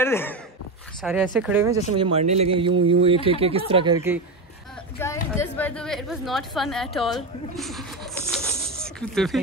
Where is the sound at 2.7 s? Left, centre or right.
Right.